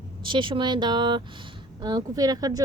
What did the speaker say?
সে সময় দেওয়া কুপিয়ে রাখার জন্য।